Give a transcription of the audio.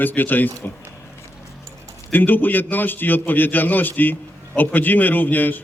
Bezpieczeństwa. W tym duchu jedności i odpowiedzialności obchodzimy również